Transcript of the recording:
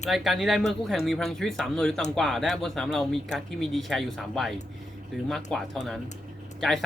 รายการนี้ได้เมื่อคู่แข่งมีพลังชีวิต 3 หน่วยหรือต่ำกว่า และบนสนามเรามีการ์ดที่มีดีแชร์อยู่ 3 ใบ หรือมากกว่าเท่านั้น จ่าย